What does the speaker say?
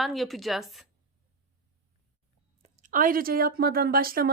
Yapacağız. Ayrıca yapmadan başlamadan